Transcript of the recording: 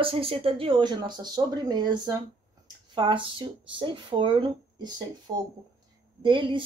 Essa receita de hoje, a nossa sobremesa, fácil, sem forno e sem fogo. Deliciosa.